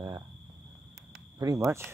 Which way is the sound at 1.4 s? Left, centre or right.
Centre.